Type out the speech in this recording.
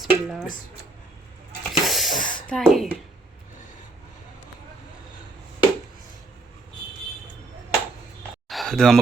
ഇത്.